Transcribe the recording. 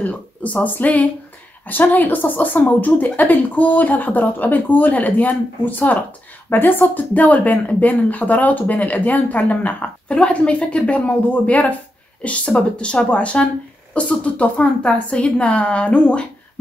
القصص. ليه؟ عشان هاي القصص أصلا موجودة قبل كل هالحضارات وقبل كل هالأديان، وصارت بعدين صارت تتداول بين الحضارات وبين الأديان وتعلمناها. فالواحد لما يفكر بهالموضوع بيعرف إيش سبب التشابه، عشان قصة الطوفان تاع سيدنا نوح.